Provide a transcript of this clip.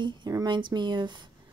It reminds me of